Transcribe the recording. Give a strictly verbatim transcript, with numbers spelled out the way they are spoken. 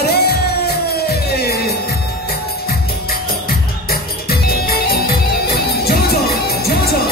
Can can, can can.